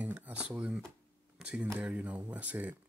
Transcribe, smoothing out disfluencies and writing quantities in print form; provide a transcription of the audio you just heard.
And I saw them sitting there, I said,